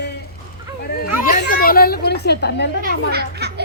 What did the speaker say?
यांचं बोलायला कोणी शेतात नेलं ना आम्हाला.